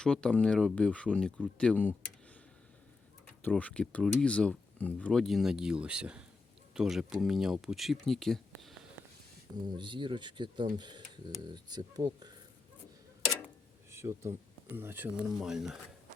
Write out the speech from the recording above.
Що там не робив, що не крутив, ну, трошки прорізав, вроді наділося. Тоже поміняв подшипники, ну, зірочки там, цепок. Все там наче нормально.